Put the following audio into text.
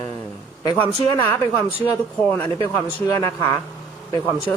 เป็นความเชื่อนะ เป็นความเชื่อทุกคน อันนี้เป็นความเชื่อนะคะ เป็นความเชื่อ